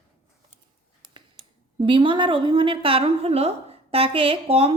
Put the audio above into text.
বিমলার অভিমানের কারণ হলো তাকে কম।